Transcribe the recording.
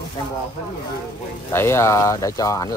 Để cho ảnh.